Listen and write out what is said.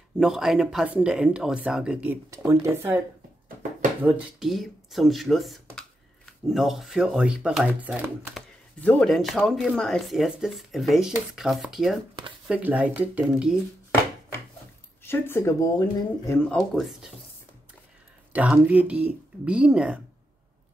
Noch eine passende Endaussage gibt. Und deshalb wird die zum Schluss noch für euch bereit sein. So, dann schauen wir mal als erstes, welches Krafttier begleitet denn die Schützegeborenen im August. Da haben wir die Biene.